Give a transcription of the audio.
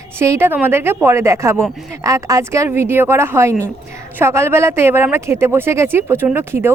সেইটা তোমাদেরকে পরে দেখাবো। আজকে আর ভিডিও করা হয়নি। সকালবেলাতে এবার আমরা খেতে বসে গেছি, প্রচণ্ড খিদেও।